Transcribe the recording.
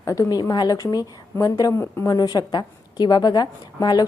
तुम्ही महालक्ष्मी मंत्र म्हणू शकता किंवा बघा महालक्ष्मी.